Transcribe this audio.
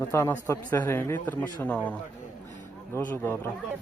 Сметана 150 гривень літр, машинована. Дуже добре.